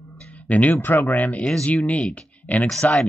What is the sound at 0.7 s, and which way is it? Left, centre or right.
Speech, left.